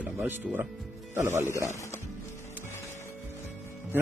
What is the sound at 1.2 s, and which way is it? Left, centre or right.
Speech, right.